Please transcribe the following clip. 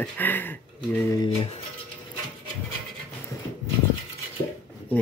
Iya.